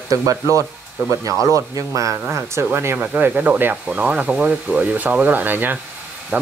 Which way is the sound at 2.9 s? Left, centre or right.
Right.